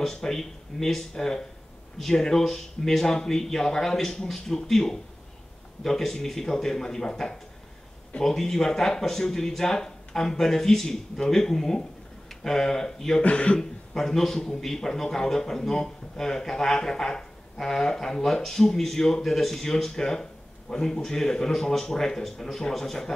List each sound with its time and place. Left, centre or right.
0.0 s a man's voice: centre
13.2 s speech: left
13.6 s a man's voice: centre